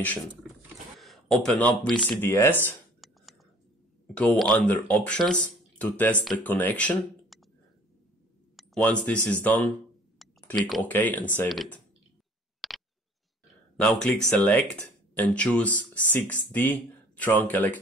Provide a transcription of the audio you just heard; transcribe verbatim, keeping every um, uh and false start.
Open up V C D S, go under Options to test the connection. Once this is done, click OK and save it. Now click Select and choose six D Trunk Electronics.